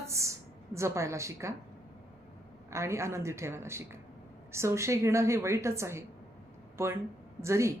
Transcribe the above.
जपायला शिका आणि आनंदी ठेवायला शिका. संशय घेणं हे वाईटच आहे, पण जरी.